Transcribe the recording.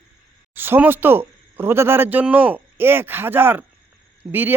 সমস্ত রোজাদারের জন্য 1000 বিরিয়ানি।